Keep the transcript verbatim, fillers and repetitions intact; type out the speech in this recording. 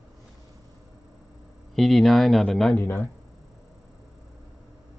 eighty-nine out of ninety-nine.